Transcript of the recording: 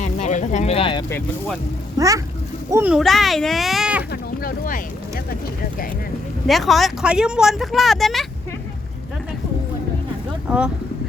แม่ โอ้ยอุ้มไม่ได้อะเป็ดมันอ้วน ฮะอุ้มหนูได้แน่ ขนมเราด้วย แล้วกะทิเราจะไอ้นั่น เดี๋ยวขอยืมวนสักรอบได้ไหม รถแมคโครวันนี้น่ะรถ โอ้